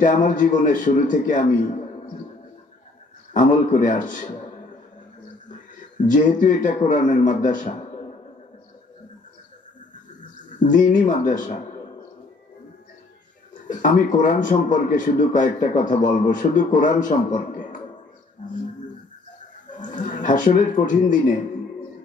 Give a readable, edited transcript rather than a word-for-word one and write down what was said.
এটা আমার জীবনের শুরু থেকে আমি আমল করে আসছি। যেহেতু এটা কোরআনের মাদ্রাসা, দ্বীনি মাদ্রাসা, আমি কোরআন সম্পর্কে শুধু কয়েকটা কথা বলবো, শুধু কোরআন সম্পর্কে। হাসরের কঠিন দিনে।